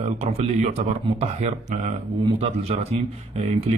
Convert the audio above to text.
القرنفل يعتبر مطهر ومضاد للجراثيم، يمكن.